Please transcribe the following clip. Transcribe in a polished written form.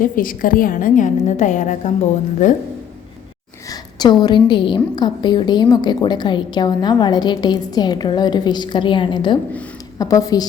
Fish കറിയാണ് ഞാനിന്ന് തയ്യാറാക്കാൻ പോകുന്നത്. ചോറിന്റെയും കപ്പയുടെയും ഒക്കെ കൂടെ കഴിക്കാവുന്ന വളരെ ടേസ്റ്റി ആയിട്ടുള്ള ഒരു ഫിഷ് കറിയാണിത്. അപ്പോൾ ഫിഷ്